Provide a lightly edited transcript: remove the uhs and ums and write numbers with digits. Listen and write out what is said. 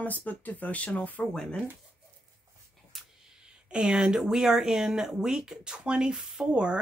Promise Book Devotional for Women. And we are in week 24.